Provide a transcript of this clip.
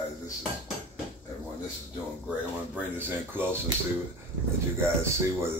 This is everyone. This is doing great. I want to bring this in close and see what, let you guys see what it